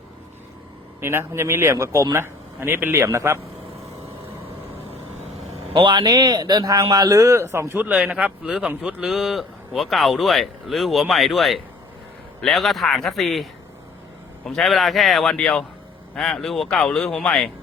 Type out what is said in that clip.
นี่นะมันจะมีเหลี่ยมกับกลมนะ อันนี้เป็นเหลี่ยมนะครับ เมื่อวานนี้เดินทางมารื้อสองชุดเลยนะครับรื้อสองชุดรื้อหัวเก่าด้วยรื้อหัวใหม่ด้วย แล้วก็ถ่างคัสซี ผมใช้เวลาแค่วันเดียวนะรื้อหัวเก่ารื้อหัวใหม่